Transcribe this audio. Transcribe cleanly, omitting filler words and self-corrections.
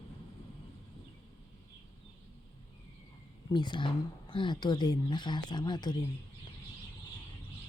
มี35ตัวเด่นนะคะ35ตัวเด่น